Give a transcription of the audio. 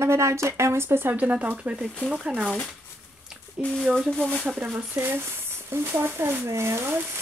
Na verdade, é um especial de Natal que vai ter aqui no canal. E hoje eu vou mostrar pra vocês um porta-velas.